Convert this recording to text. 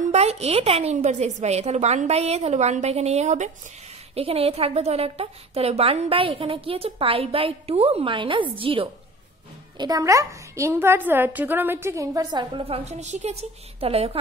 By a tan inverse x by a। তাহলে one by এ, তাহলে one by এখানে এ হবে, এখানে এ থাকবে তাহলে একটা, তাহলে ওয়ান বাই এখানে কি আছে? Pi by two minus zero। এটা আমরা inverse trigonometric inverse circular ফাংশনে শিখেছি। তাহলে দেখো।